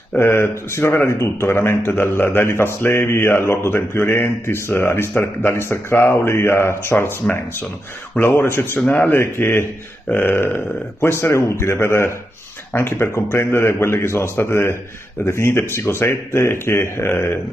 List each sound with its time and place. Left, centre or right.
0.2 s a man's voice: left